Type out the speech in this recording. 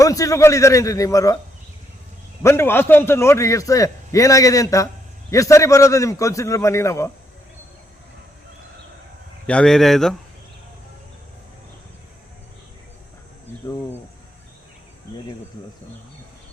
ಕೌನ್ಸಿಲರ್ಗಳು ಇದ್ದಾರೆ ಏನ್ರಿ ನಿಮ್ಮರು? ಬಂದು ವಾಸ್ತವಾಂಶ ನೋಡ್ರಿ, ಎಷ್ಟು ಏನಾಗಿದೆ ಅಂತ. ಎಷ್ಟು ಸರಿ ಬರೋದು ನಿಮ್ಮ ಕೌನ್ಸಿಲರ್ ಮನೆಗೆ ನಾವು? ಯಾವ ಏರಿಯಾ ಇದು? ಇದು ಏರಿಯಾ ಗೊತ್ತಿಲ್ಲ ಸರ್.